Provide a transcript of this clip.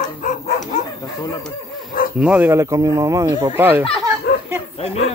Está sola, pues. No, dígale con mi mamá, mi papá. Ay, mira.